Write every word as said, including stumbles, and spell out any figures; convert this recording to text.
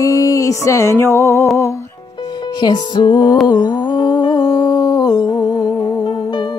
Señor Jesús.